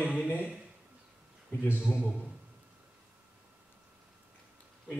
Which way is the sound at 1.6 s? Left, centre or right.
Left.